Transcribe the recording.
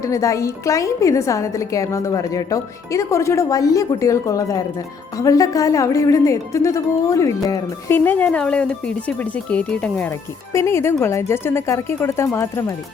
ഇതാ ഈ ക്ലൈംബ് ചെയ്യുന്ന സാധനത്തിൽ കയറണമെന്ന് പറഞ്ഞു കേട്ടോ. ഇത് കുറച്ചുകൂടെ വലിയ കുട്ടികൾക്കുള്ളതായിരുന്നു. അവളുടെ കാലം അവിടെ ഇവിടെ നിന്ന് എത്തുന്നത് പോലും ഇല്ലായിരുന്നു. പിന്നെ ഞാൻ അവളെ ഒന്ന് പിടിച്ച് പിടിച്ച് കയറ്റിയിട്ടങ്ങ് ഇറക്കി. പിന്നെ ഇതും കൊള്ളാം, ജസ്റ്റ് ഒന്ന് കറക്കി കൊടുത്താൽ മാത്രം മതി.